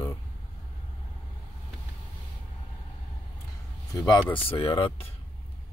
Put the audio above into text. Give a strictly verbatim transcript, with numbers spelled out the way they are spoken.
في بعض السيارات.